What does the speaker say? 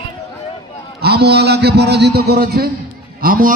আমোয়ালাকে পরাজিত করেছে। আমোয়ালা।